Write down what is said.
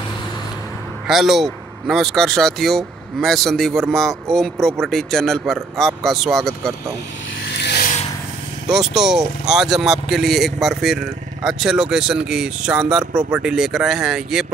Hello नमस्कार साथियों, मैं संदीप वर्मा ओम प्रॉपर्टी चैनल पर आपका स्वागत करता हूं। दोस्तों, आज हम आपके लिए एक बार फिर अच्छे लोकेशन की शानदार प्रॉपर्टी लेकर आए हैं। ये।